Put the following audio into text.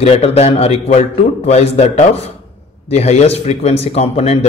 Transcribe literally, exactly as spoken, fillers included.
Greater than or equal to twice that of the highest frequency component.